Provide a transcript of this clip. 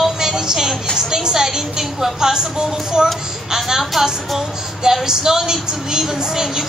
Many changes. Things I didn't think were possible before are now possible. There is no need to live in sin. You